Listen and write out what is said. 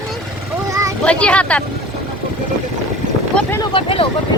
भजी हातात. Buffalo buffalo buffalo.